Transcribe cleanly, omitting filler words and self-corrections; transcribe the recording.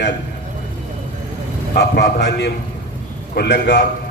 ആ പ്രാധാന്യം കൊല്ലങ്കാർ.